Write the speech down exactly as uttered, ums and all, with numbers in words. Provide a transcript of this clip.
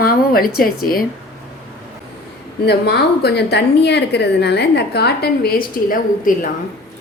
மாவும் வலிச்சாச்சு. இந்த மாவு கொஞ்சம் தண்ணியாக இருக்கிறதுனால இந்த காட்டன் வேஷ்டியில் ஊற்றிடலாம்.